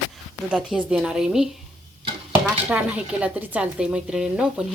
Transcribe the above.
दुधात हेच देणार आहे मी. नाश्ता नाही केला तरी चालतंय मैत्रिणींनो, पण.